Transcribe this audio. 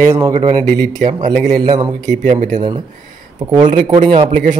ചെയ്ത് നോക്കിയിട്ട് വേണമെങ്കിൽ ഡിലീറ്റ് ചെയ്യാം, അല്ലെങ്കിൽ എല്ലാം നമുക്ക് കീപ്പ് ചെയ്യാൻ പറ്റുന്നതാണ്. അപ്പോൾ call recording application.